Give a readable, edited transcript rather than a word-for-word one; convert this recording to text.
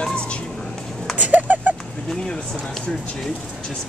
That is cheaper. Beginning of the semester, Jake just